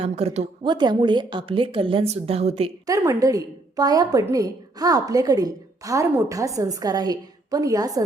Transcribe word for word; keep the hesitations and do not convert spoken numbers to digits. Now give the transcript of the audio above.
काम करतो व त्यामुळे आपले कल्याण सुद्धा होते. तर मंडळी, पाया पडणे हा आपल्याकडील फार मोठा संस्कार आहे, पण या.